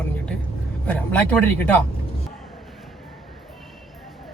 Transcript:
പറഞ്ഞിട്ട് വരാം. ബ്ലാക്ക് ഇവിടെ ഇരിക്കട്ടോ.